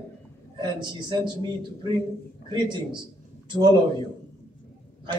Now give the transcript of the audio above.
And she sent me to bring greetings to all of you. I